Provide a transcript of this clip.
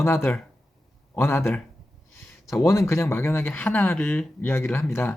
Another, another. 자, one은 그냥 막연하게 하나를 이야기를 합니다.